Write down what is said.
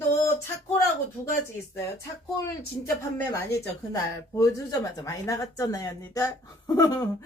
또 차콜하고 두 가지 있어요. 차콜 진짜 판매 많이 했죠. 그날 보여주자마자 많이 나갔잖아요, 언니들.